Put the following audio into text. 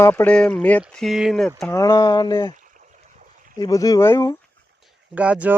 આપણે મેથી ને ધાણા ને એ બધું વાવ્યું, ગાજર.